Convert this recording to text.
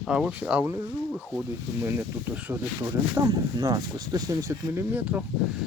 А вообще, а внизу виходить у мене тут ось сюди теж. Там насквозь 170 мм.